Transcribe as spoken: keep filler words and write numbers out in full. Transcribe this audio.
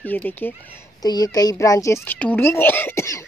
ये देखिए, तो ये कई ब्रांचेस की टूट गई।